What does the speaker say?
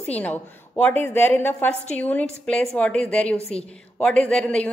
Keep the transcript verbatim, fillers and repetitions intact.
See now, what is there in the first units place? What is there you see? What is there in the